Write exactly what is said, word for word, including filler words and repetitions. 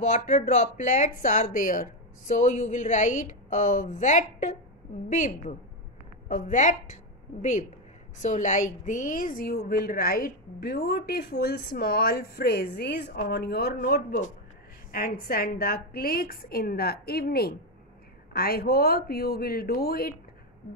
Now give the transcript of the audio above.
Water droplets are there. So you will write a wet bib. A wet bib. So like these you will write beautiful small phrases on your notebook and send the clicks in the evening. I hope you will do it.